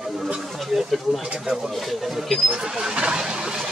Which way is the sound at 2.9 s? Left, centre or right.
Right.